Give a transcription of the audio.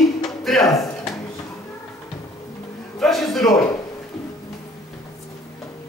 Treaz! Frați și surori,